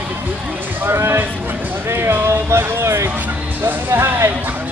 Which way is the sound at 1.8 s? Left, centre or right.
Right.